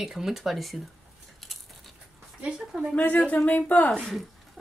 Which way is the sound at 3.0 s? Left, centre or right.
Left.